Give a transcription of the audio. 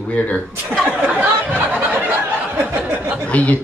Weirder.